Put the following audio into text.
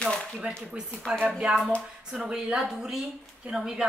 Gnocchi, perché questi qua che abbiamo sono quelli là duri che non mi piacciono.